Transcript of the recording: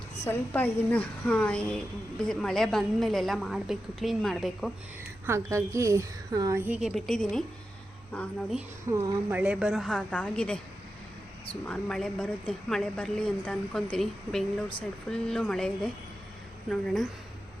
ಸ್ವಲ್ಪ ಇದನ್ನು ಮಳೆ ಬಂದಮೇಲೆಲ್ಲ ಮಾಡಬೇಕು, ಕ್ಲೀನ್ ಮಾಡಬೇಕು. ಹಾಗಾಗಿ ಹೀಗೆ ಬಿಟ್ಟಿದ್ದೀನಿ. ನೋಡಿ, ಮಳೆ ಬರೋ ಹಾಗಾಗಿದೆ. ಸುಮಾರು ಮಳೆ ಬರುತ್ತೆ, ಮಳೆ ಬರಲಿ ಅಂತ ಅಂದ್ಕೊತೀನಿ. ಬೆಂಗಳೂರು ಸೈಡ್ ಫುಲ್ಲು ಮಳೆ ಇದೆ, ನೋಡೋಣ.